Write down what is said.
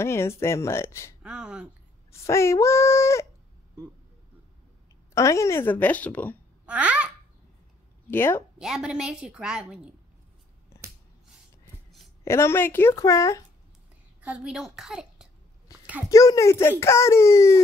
Onions that much. I don't. Say what? Onion is a vegetable. What? Yep. Yeah, but it makes you cry when you. It don't make you cry. Because we don't cut it. Cut it. You need to cut it.